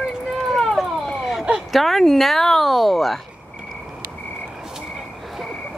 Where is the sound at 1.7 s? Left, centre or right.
Centre.